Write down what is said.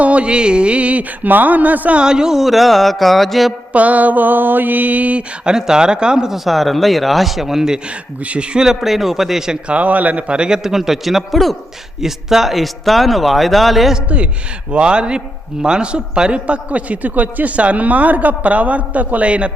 మానసాయూర కాజెప్పవోయి అని తారకామృత సారంలో ఈ రహస్యం ఉంది. శిష్యులు ఎప్పుడైనా ఉపదేశం కావాలని పరిగెత్తుకుంటూ వచ్చినప్పుడు ఇస్తాను వాయిదాలేస్తూ వారి మనసు పరిపక్వ స్థితికొచ్చి సన్మార్గ ప్రవర్తకులైన.